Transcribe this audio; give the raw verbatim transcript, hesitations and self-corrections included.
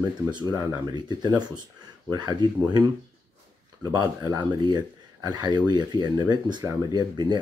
انت مسؤولة عن عملية التنفس. والحديد مهم لبعض العمليات الحيوية في النبات مثل عمليات بناء.